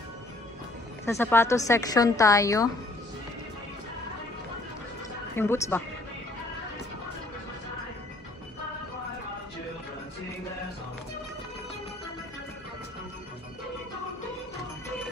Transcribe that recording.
Sa sapatos section tayo. Yung boots ba?